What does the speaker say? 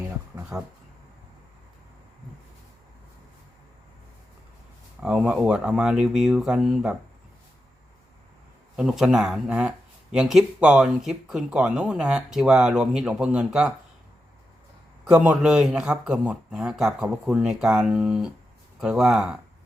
หรอกนะครับ เอามาอวดเอามารีวิวกันแบบ สนุกสนานนะฮะอย่างคลิปก่อนคลิปคืนก่อนนู้นนะฮะที่ว่ารวมฮิตหลวงพ่อเงินก็ เกือบหมดเลยนะครับ เกือบหมดนะฮะกราบขอบพระคุณในการ เขาเรียกว่า